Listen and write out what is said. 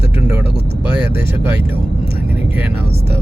ഇവിടെ കുത്തുബ ഏകദേശമൊക്കെ ആയിട്ടുണ്ടാവും. അങ്ങനെയൊക്കെയാണ് അവസ്ഥ.